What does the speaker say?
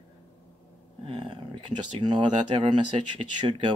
We can just ignore that error message. It should go